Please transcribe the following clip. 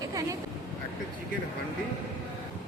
এখানে। একটা চিকেন হান্ডি।